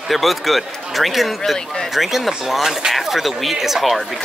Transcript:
They're both good. Drinking the blonde after the wheat is hard because